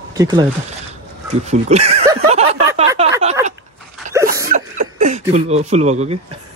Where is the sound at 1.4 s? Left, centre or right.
Right.